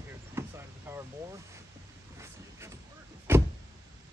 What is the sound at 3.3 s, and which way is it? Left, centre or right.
Vehicle, centre.